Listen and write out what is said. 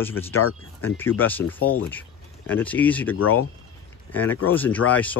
Of its dark and pubescent foliage, and it's easy to grow, and it grows in dry soil.